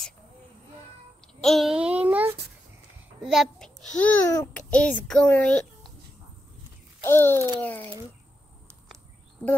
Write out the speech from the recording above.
And the pink is going in.